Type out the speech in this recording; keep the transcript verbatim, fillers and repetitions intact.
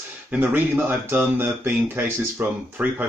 In the reading that I've done, there have been cases from three